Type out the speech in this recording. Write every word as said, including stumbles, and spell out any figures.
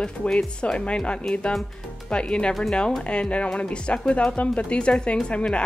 Lift weights, so I might not need them, but you never know, and I don't want to be stuck without them. But these are things I'm gonna